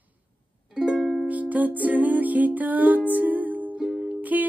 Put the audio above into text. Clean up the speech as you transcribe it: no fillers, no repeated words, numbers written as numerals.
一つ一つ。